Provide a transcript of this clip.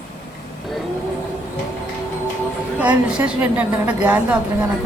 కానీ విశేషం ఏంటంటే గాలి తోలుతున్నాం. నాకు.